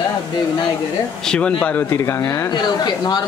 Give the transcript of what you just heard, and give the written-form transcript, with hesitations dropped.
அப்படியே விநாயகர், சிவன் பார்வதி இருக்காங்க. ஓகே.